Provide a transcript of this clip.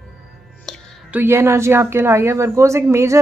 तो ये एनर्जी आपके लिए आई है वर्गोज। एक मेजर